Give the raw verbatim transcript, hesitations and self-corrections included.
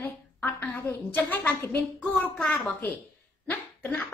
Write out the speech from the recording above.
នេះអត់អាចទេ។ អញ្ចឹងហើយបានគេមានគោលការណ៍របស់គេណា គណៈ។